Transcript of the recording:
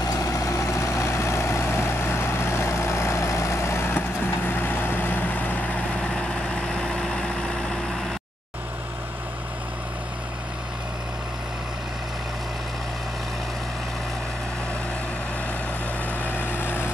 (no speech)